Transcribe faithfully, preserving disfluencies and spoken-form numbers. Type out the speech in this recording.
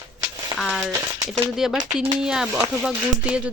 আর এটা যদি আবার চিনি অথবা গুড় দিয়ে যদি।